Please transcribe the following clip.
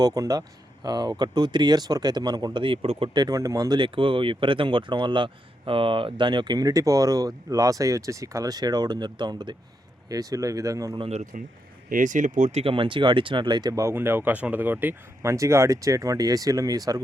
పోకుండా ఒక 2-3 ఇయర్స్ వరకు అయితే మనకు ఉంటుంది. ఇప్పుడు కొట్టేటువంటి మందులు ఎక్కువ విపరీతం కొట్టడం వల్ల దాని యొక్క immunity power loss అయ్యి వచ్చేసి కలర్ షేడ్ అవ్వడం జరుగుతూ ఉంటుంది. ఏసీలో ఈ విధంగా ఉండడం జరుగుతుంది. ఏసీలు పూర్తిగా మంచిగా ఆడించినట్లయితే బాగుండే అవకాశం ఉంటుంది. కాబట్టి మంచిగా ఆడించేటువంటి ఏసీలు మీ సరుకు.